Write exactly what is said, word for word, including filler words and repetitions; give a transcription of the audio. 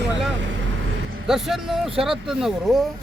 Darshan ಶರತ್ನವರು.